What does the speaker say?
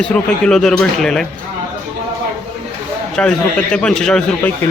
40 रुपये किलो दर भेटलेला आहे. 40 रुपये ते 45 रुपये किलो.